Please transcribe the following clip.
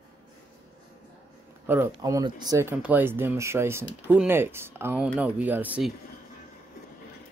Hold up, I want a second place demonstration. Who next? I don't know. We gotta see.